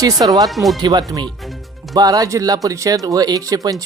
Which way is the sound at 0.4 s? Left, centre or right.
Centre.